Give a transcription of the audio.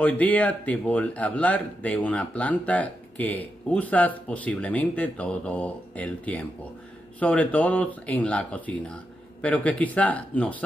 Hoy día te voy a hablar de una planta que usas posiblemente todo el tiempo, sobre todo en la cocina, pero que quizá no.